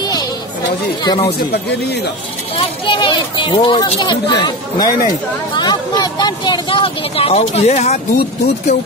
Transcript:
कनौजी। कनौजी। पके नहीं है। वो नहीं नहीं। और ये हाथ दूध के।